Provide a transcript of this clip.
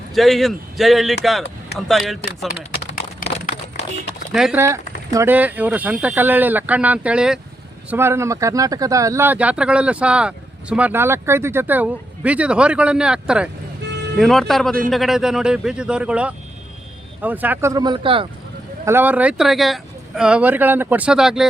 ಜೈ ಹಿಂದ್, ಜೈ ಹಳ್ಳಿಕಾರ್ ಅಂತ ಹೇಳ್ತೀನಿ ಸ್ವಾಮಿ. ಸ್ನೇಹಿತರೆ ನೋಡಿ, ಇವರು ಸಂತೆಕಲ್ಲಳ್ಳಿ ಲಕ್ಕಣ್ಣ ಅಂತೇಳಿ ಸುಮಾರು ನಮ್ಮ ಕರ್ನಾಟಕದ ಎಲ್ಲ ಜಾತ್ರೆಗಳಲ್ಲೂ ಸಹ ಸುಮಾರು 4-5 ಜೊತೆ ಬೀಜದ ಹೋರಿಗಳನ್ನೇ ಹಾಕ್ತಾರೆ. ನೀವು ನೋಡ್ತಾ ಇರ್ಬೋದು, ಹಿಂದೆಗಡೆ ಇದೆ ನೋಡಿ ಬೀಜದ ಹೋರಿಗಳು. ಅವನ್ನ ಸಾಕೋದ್ರ ಮೂಲಕ ಹಲವಾರು ರೈತರಿಗೆ ಹೋರಿಗಳನ್ನು ಕೊಡಿಸೋದಾಗಲಿ.